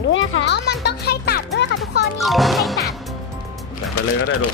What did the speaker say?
ด้วยนะคะ อ๋อ มันต้องให้ตัดด้วยค่ะทุกคนนี่มันให้ตัด ไปเลยก็ได้ลูก